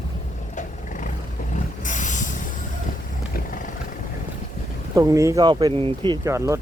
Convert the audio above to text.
ตรงนี้ก็เป็นที่จอดรถ